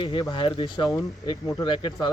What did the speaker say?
हे बाहेर देशाहून एक मोठं रॅकेट चालत.